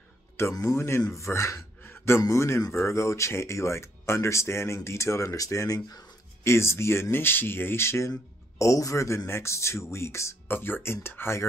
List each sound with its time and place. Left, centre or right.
0.4 s speech: left
1.8 s a sound: left
2.2 s speech: left
6.4 s speech: left
8.5 s speech: left
10.5 s speech: left